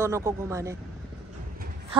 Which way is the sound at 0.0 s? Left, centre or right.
Centre.